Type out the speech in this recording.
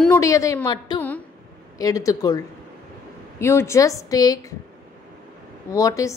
உன்னுடையதை மட்டும் எடுத்துக்கொள். You just take what is.